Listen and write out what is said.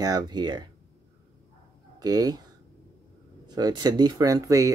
Have here. Okay, so it's a different way